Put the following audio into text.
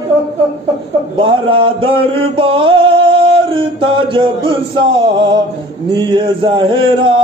भरा दरबार था जब सा निये ज़हरा।